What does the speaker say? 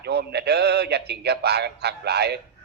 โยมนะเด้อ อย่าทิ้งอย่าปากันคักหลาย